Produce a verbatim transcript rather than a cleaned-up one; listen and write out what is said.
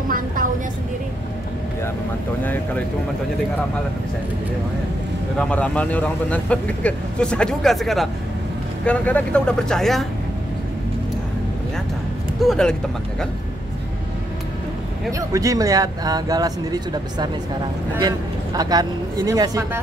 Memantaunya sendiri. Ya memantaunya, kalau itu memantaunya dengan ramalan misalnya gitu ya, makanya. Ramal-ramal nih orang benar susah juga sekarang. Kadang-kadang kita udah percaya, ya, ternyata itu ada lagi temannya kan. Yuk. Uji melihat uh, Gala sendiri sudah besar nih sekarang. Mungkin akan ini nggak sih?